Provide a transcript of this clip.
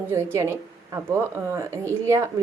ചോദിക്കുകയാണേ. അപ്പോൾ ഇല്ല.